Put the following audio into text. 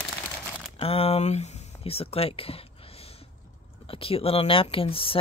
These look like a cute little napkin set.